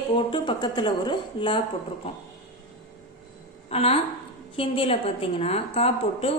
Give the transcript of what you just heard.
போட்டு பக்கத்தில் ஒரு லா போட்டிருக்கோம். ஆனால் ஹிந்தியில் பார்த்தீங்கன்னா கா போட்டு